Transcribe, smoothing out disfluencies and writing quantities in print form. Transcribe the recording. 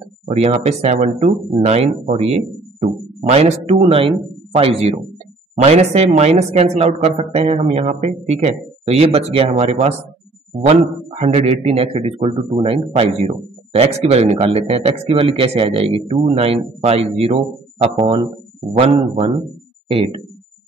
और यहाँ पे 7 2 9 और ये 2, -2950। माइनस से minus cancel out कर सकते हैं हम यहाँ पे, ठीक है। तो ये बच गया हमारे पास 118x is equal to 2950। तो x की वैल्यू निकाल लेते हैं। तो x की वैल्यू कैसे आ जाएगी, 2950 अपॉन 118।